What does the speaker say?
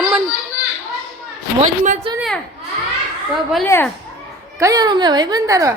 મોજમાં છું ને? તો ભલે. કયો રૂમ હે ભાઈ બંધ તારો?